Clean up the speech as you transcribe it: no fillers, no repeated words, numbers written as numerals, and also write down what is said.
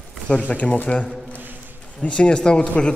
Sorry, takie mokre. Nic się nie stało, tylko że